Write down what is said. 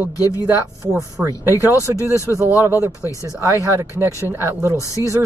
Give you that for free. Now you can also do this with a lot of other places. I had a connection at Little Caesars.